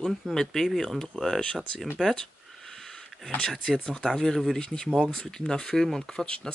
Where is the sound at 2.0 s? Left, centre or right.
Right.